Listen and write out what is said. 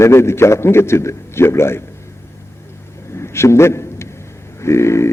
Ne verdi? Kağıt mı getirdi Cebrail? Şimdi.